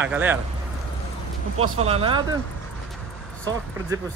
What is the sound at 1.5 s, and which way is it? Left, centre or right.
Speech, right.